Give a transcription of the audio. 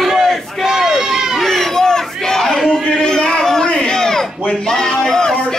I will get in that ring when my partner.